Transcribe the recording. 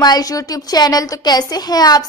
My YouTube channel. तो कैसे हैं आप?